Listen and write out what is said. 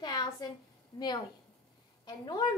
Thousand, million. And normally